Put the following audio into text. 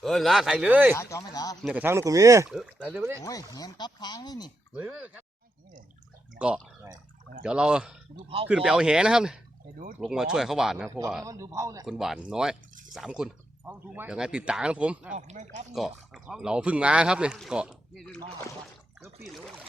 เออนะใส่เลย จอไม่ได้ เนี่ยกระชังนกก็มี ใส่เลยมาเนี่ย โอ้ยเห็นกลับทางนี่นี่ ก็เดี๋ยวเราขึ้นไปเอาแหนะครับ ลงมาช่วยเขาหวานนะครับเพราะว่าคนหวานน้อยสามคนเดี๋ยวไงติดตามนะผม ก็เราเพิ่งมาครับเนี่ยก็